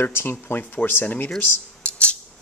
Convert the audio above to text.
13.4 centimeters.